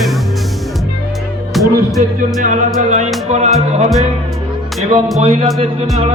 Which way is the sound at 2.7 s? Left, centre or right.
Right.